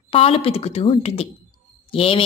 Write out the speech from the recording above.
పాలు పితుకుతూ ఉంటుంది. ఏమే?